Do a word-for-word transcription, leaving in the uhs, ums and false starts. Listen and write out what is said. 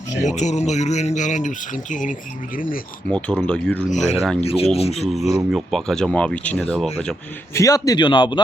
Motorunda, yürüyeninde herhangi bir sıkıntı, olumsuz bir durum yok. Motorunda, yürüründe herhangi bir olumsuz durum yok. Bakacağım abi, içine de bakacağım. Fiyat ne diyorsun abi buna?